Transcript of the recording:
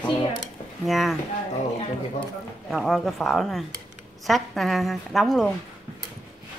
Nha. Trời ơi cái phở nè, sách nè, đóng luôn.